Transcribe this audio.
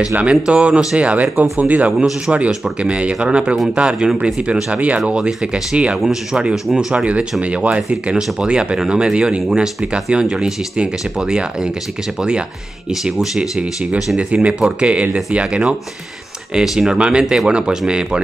Lamento, no sé, haber confundido a algunos usuarios porque me llegaron a preguntar, yo en un principio no sabía, luego dije que sí, algunos usuarios, un usuario de hecho me llegó a decir que no se podía, pero no me dio ninguna explicación, yo le insistí en que se podía, en que sí que se podía, y siguió sin decirme por qué él decía que no. Si normalmente, bueno, pues me ponéis